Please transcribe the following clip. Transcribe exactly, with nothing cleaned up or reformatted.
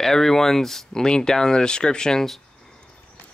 Everyone's linked down in the descriptions.